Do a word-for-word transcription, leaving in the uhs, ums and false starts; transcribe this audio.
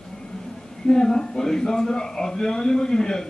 Merhaba. Alexandra Adriana Lima gibi geldi.